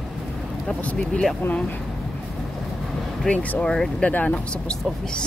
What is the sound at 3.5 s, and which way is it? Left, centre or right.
Speech, centre.